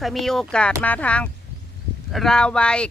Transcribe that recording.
ใครมีโอกาสมาทาง ราไวย์